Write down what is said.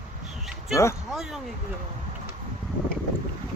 셋째랑 강아지랑 얘기해요.